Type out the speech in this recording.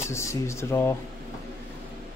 Is seized at all.